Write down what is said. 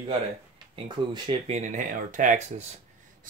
You got to include shipping and or taxes.